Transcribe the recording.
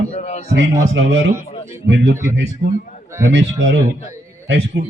శ్రీనివాసరావు గారు Veldurthi high school, Ramesh గారు high school.